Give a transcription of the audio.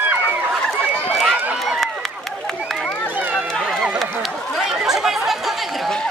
No i proszę Państwa, kto wygrał?